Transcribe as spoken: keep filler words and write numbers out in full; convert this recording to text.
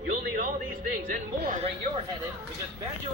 You'll need all these things and more where you're headed because Banjo.